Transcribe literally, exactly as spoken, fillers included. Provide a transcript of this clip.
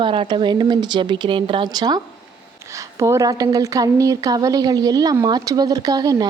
பாராட்ட வேண்டும் என்று ஜெபிக்கிறேன் ராஜா. போராட்டங்கள், கண்ணீர், கவலைகள் எல்லாம் மாற்றுவதற்காக.